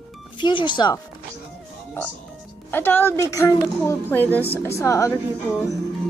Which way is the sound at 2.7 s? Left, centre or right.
Centre.